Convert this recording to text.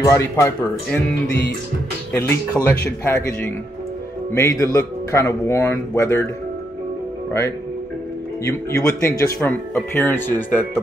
Roddy Piper in the Elite Collection packaging, made to look kind of worn, weathered, right? You would think just from appearances that the